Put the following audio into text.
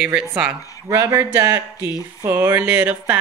Favorite song, Rubber Ducky, 4 little 5.